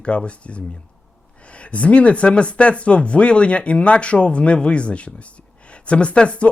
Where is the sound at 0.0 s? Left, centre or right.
Left.